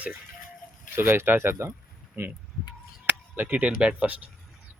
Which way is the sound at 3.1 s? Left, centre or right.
Right.